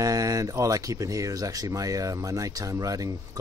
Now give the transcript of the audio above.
And all I keep in here is actually my my nighttime riding.